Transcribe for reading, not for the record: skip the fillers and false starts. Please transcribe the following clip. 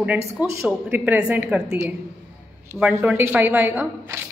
Students को show represent करती है। 125 आएगा।